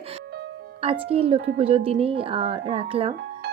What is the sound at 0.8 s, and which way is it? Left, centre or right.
Speech, right.